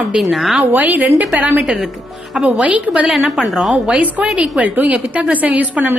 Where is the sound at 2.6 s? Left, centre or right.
Right.